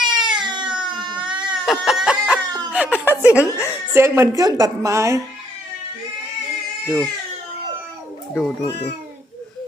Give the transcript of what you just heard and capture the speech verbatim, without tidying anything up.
เสียงเสียงเหมือนเครื่องตัดไม้ ดู ดูดูดู